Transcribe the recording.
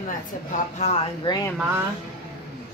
That to Papa and Grandma.